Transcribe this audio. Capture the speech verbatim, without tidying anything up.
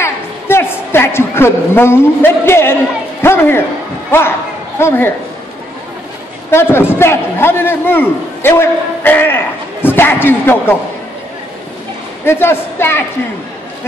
That statue couldn't move. It did. Come here. What? Come here. That's a statue. How did it move? It went, eh. Statues don't go. It's a statue.